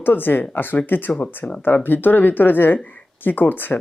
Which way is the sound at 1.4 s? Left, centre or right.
Left.